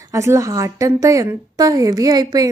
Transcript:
అసలు హార్ట్ అంతా ఎంత హెవీ అయిపోయింది.